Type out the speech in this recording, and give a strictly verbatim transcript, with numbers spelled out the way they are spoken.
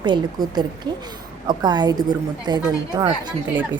పెళ్లి కూతురికి ఒక ఐదుగురు ముత్తైదులతో అక్షింతలు.